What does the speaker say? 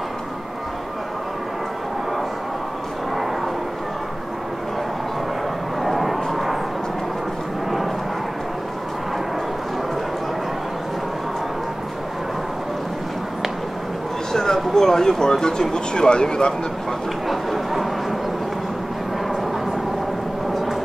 你现在不过来，一会儿就进不去了，因为咱们那。